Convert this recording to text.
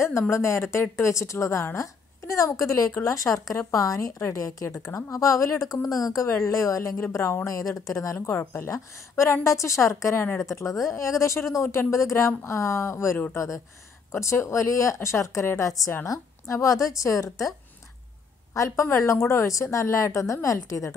നമ്മൾ നേരത്തെ ഇട്ട് വെച്ചിട്ടുള്ളതാണ്. ഇനി നമുക്കിതിലേക്കുള്ള ശർക്കര പാനി റെഡിയാക്കി എടുക്കണം. അപ്പോൾ അവലെടുക്കുമ്പോൾ നിങ്ങൾക്ക് വെള്ളയോ അല്ലെങ്കിൽ ബ്രൗണോ ഏതെടുത്തിരുന്നാലും കുഴപ്പമില്ല. അപ്പോൾ രണ്ടച്ച് ശർക്കരയാണ് എടുത്തിട്ടുള്ളത്. ഏകദേശം ഒരു 150 ഗ്രാം വരും കേട്ടോ. അത് കുറച്ച് വലിയ ശർക്കരയുടെ അച്ചാണ്. അപ്പോൾ അത് ചേർത്ത് അല്പം വെള്ളം കൂടെ ഒഴിച്ച് നല്ലതായിട്ടൊന്ന് മെൽറ്റ് ചെയ്തെടുക്കും.